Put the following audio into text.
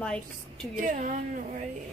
Like 2 years. Get on already.